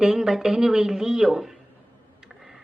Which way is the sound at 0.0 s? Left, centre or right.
Centre.